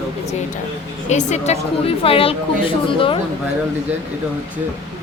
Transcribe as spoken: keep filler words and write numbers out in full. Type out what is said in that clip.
এই যে এটা, এই সেটটা খুবই ভাইরাল, খুব সুন্দর। ভাইরাল ডিজাইন এটা হচ্ছে।